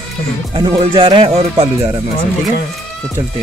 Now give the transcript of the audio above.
अनमोल जा रहा है और पालू जा रहा है हमारे साथ, ठीक है। तो चलते हैं।